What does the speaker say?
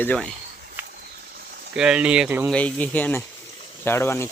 જો અહીં કેળની એક લુંગાઈ ગઈ છે ને ઝાડવાની.